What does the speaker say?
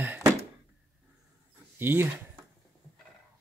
И.